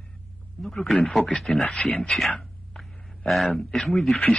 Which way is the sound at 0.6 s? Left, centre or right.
Centre.